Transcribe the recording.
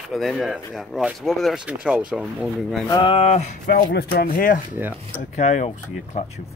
Then, yeah. Right, so what were the rest of controls? So I'm wandering around. Valve lifter on here. Yeah. Okay, obviously your clutch and